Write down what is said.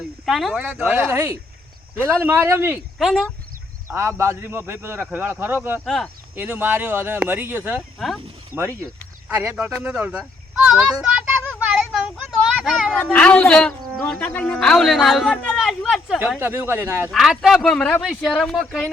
કાને? દોડ્યા, દોડ્યા. નહીં, પેલાને માર્યો મી. કાને? આ બાજરીમાં ભાઈ પેલો રખડવાળ ખરો કે? હા. એને માર્યો અને મરી ગયો છે. હા. મરી ગયો. અરે દોડતા ન દોડતા. આવું છે. દોડતા કઈ નતા. આવું લઈને આવ્યો છું. કેમ તમે એવું કા લઈને આયા છો? આ તો ભમરાભાઈ શરમમાં કઈ.